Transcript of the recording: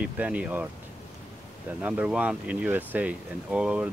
Penny Art, the number one in USA and all over.